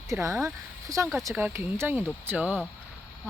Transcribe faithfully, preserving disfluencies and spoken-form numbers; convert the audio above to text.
라 소장 가치가 굉장히 높죠.